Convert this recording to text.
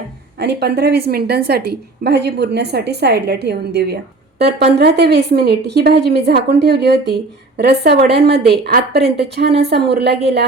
आणि 15-20 मिनिटांसाठी भाजी मुरण्यासाठी साईडला ठेवून देऊया. तर 15 ते 20 मिनिट ही भाजी मी झाकून ठेवली होती. रस्सा वड्यांमध्ये आतपर्यंत छान असा मुरला गेला.